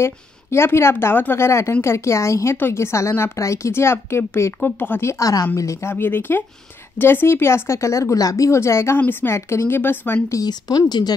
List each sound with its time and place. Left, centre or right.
0.0 s a woman's voice: left
5.0 s a woman's voice: left
5.6 s speech: left
5.9 s a woman's voice: left
8.5 s a woman's voice: left
8.9 s speech: left
10.3 s speech: left